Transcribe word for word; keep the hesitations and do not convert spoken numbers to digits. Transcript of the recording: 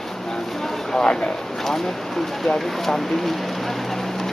川根、川根って言って歩くたんびに。